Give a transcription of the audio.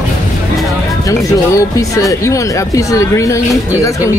I'm just do a little piece of, you want a piece of the green onion? Yeah, that's gonna